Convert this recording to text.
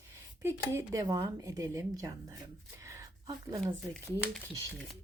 Peki devam edelim canlarım. Aklınızdaki kişi.